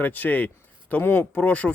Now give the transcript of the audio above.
Речей. Тому прошу.